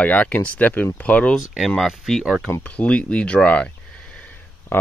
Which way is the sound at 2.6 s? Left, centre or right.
Centre.